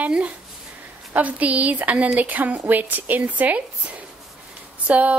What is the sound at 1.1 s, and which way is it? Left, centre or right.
A woman's voice, right.